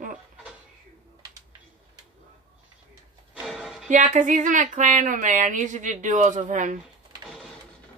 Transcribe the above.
Yeah, because he's in my clan with me. I usually do duos with him.